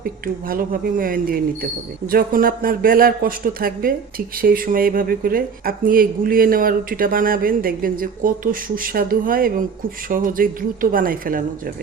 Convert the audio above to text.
একটু ভালোভাবে ময়ান দিয়ে নিতে হবে। যখন আপনার বেলার কষ্ট থাকবে ঠিক সেই সময় এভাবে করে আপনি এই গুলিয়ে নেওয়া রুটিটা বানাবেন, দেখবেন যে কত সুস্বাদু হয় এবং খুব সহজেই দ্রুত বানাই ফেলানো যাবে।